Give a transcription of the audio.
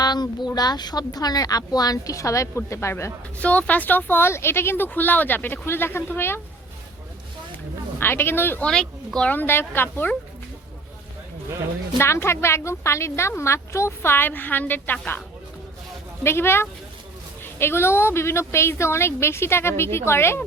বুড়া সব ধরনের আপু আন্টি সবাই পড়তে পারবে। So first of all এটা কিন্তু খোলাও যাবে, এটা খুলে দেখান তো ভাইয়া। আর এটা কিন্তু অনেক গরমদায়ক কাপড়, দাম থাকবে একদম পানির দাম, মাত্র 500 টাকা। দেখি ভাইয়া, এগুলো বিভিন্ন পেজে অনেক বেশি টাকা বিক্রি করে।